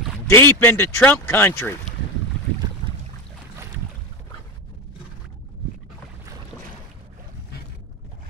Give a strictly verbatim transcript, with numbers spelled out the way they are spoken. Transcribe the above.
Deep into Trump country.